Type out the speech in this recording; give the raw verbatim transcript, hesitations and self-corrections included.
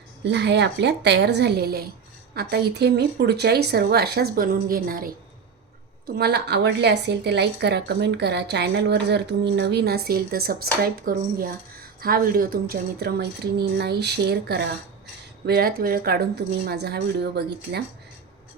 लाह्या आपल्या तयार झालेल्या आहे. आता इथे मी पुढच्याही सर्व अशाच बनवून घेणार आहे. तुम्हाला आवडले असेल तर लाईक करा, कमेंट करा. चॅनलवर जर तुम्ही नवीन असेल तर सबस्क्राईब करून घ्या. हा व्हिडिओ तुमच्या मित्रमैत्रिणींनाही शेअर करा. वेळात वेळ काढून तुम्ही माझा हा व्हिडिओ बघितला.